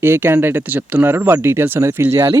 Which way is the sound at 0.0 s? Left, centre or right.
Right.